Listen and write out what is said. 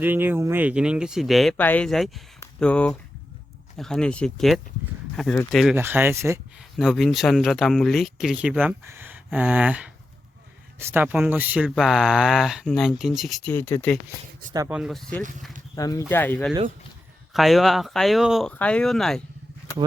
সোমাই আহি কিনে এনেকৈ চিধাই পায়ে যায়। তো এখন হৈছে গেট আৰু তাতে লেখাই আছে নবীন চন্দ্ৰ তামুলী কৃষি পাম। স্থাপন কৰিছিল বা 1968তে স্থাপন কৰিছিল। আমি এতিয়া আহি পালোঁ, কায়ো নাই।